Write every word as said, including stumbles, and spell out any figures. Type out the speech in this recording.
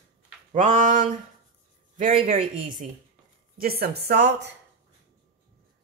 Wrong. Very, very easy. Just some salt.